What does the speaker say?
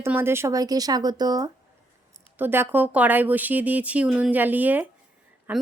তোমাদের সবাইকে স্বাগত। তো দেখো, কড়াই বসিয়ে দিয়েছি উনুন জ্বালিয়ে। আমি।